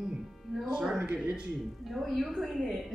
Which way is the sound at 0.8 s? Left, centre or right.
Centre.